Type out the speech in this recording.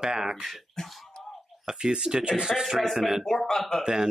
Back, a few stitches to strengthen it, then